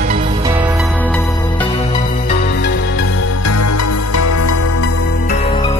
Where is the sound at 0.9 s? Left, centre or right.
Centre; by 4.8 s left.